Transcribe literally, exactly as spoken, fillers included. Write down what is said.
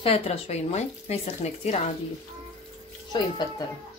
فاترة شوي المي، ما هي سخنة كتير، عادية شوي مفترة.